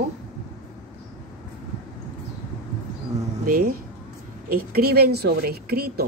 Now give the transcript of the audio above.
¿Ve? Escriben sobre escrito.